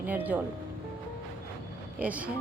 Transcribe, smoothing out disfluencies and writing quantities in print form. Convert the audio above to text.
জল এসে।